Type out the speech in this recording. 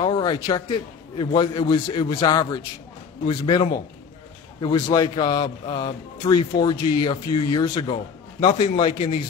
I checked it. It was average. It was minimal. It was like 3, 4G a few years ago. Nothing like in these.